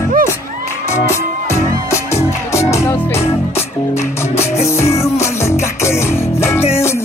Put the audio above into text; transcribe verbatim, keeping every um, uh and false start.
Look at Madhav's face.